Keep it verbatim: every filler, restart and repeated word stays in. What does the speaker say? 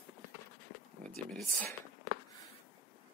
Владимирец.